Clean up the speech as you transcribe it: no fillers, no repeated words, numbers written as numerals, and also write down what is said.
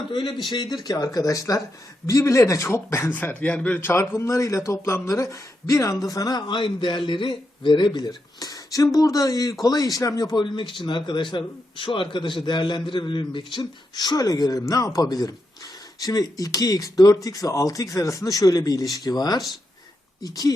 Öyle bir şeydir ki arkadaşlar, birbirlerine çok benzer. Yani böyle çarpımlarıyla toplamları bir anda sana aynı değerleri verebilir. Şimdi burada kolay işlem yapabilmek için arkadaşlar, şu arkadaşı değerlendirebilmek için şöyle görelim, ne yapabilirim? Şimdi 2x, 4x ve 6x arasında şöyle bir ilişki var. 2.